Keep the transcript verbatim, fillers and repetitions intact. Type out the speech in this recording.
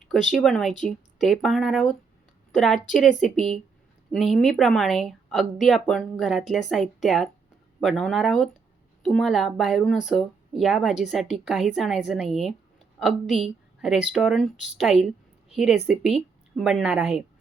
कशी बनवायची ते पाहणार आहोत. तर आजची रेसिपी नेहमीप्रमाणे अगदी आपण घरातल्या साहित्यात बनवणार आहोत. तुम्हाला बाहेरून असं या भाजीसाठी काहीच आणायचं नाही आहे, अगदी रेस्टॉरंट स्टाईल ही रेसिपी बनणार आहे.